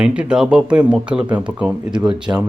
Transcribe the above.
ఇంటి డాబాపై మొక్కల పెంపకం. ఇదిగో జామ.